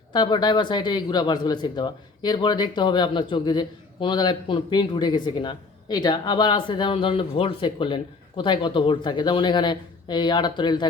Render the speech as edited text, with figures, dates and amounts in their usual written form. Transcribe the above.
তারপর ড্রাইভার সাইডে এই গুড়া পার্টসগুলো চেক দেওয়া। এরপরে দেখতে হবে আপনার চোখ দিয়ে যে কোনো জায়গায় কোনো প্রিন্ট উঠে গেছে কিনা। এইটা আবার আছে, যেমন ধরেন ভোল্ট চেক করলেন, কোথায় কত ভোল্ট থাকে, যেমন এখানে এই 78 এল থাকে।